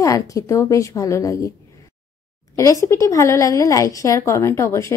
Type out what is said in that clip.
আর খেতেও বেশ ভালো লাগে। রেসিপিটি ভালো লাগলে like, share, comment অবশ্যই।